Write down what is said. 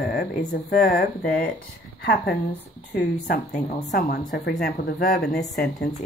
Verb is a verb that happens to something or someone. So for example, the verb in this sentence